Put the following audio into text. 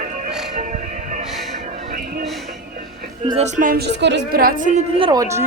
Ми зараз маємо вже скоро збиратися на день народження.